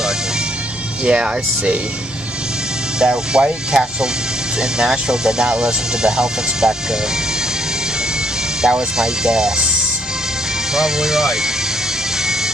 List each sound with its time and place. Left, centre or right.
1.0 s speech: right
3.0 s speech: right
8.6 s speech: centre